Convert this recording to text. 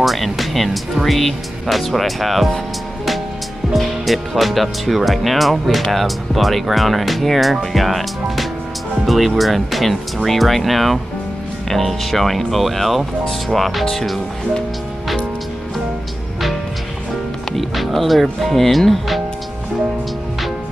And pin 3. That's what I have it plugged up to right now. We have body ground right here. We got, I believe we're in pin 3 right now, and it's showing OL. Swap to the other pin.